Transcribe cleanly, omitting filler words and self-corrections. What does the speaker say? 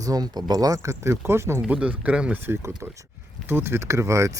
Побалакати. У кожного буде окремий свій куточок. Тут відкривається.